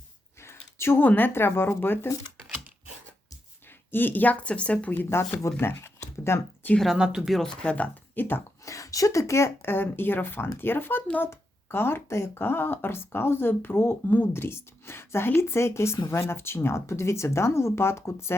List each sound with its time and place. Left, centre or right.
0.4 s a sound: left
1.0 s speech: left
3.9 s speech: left
4.9 s speech: left
5.5 s a sound: left
6.9 s speech: centre
7.4 s speech: centre
8.1 s speech: left
8.6 s speech: left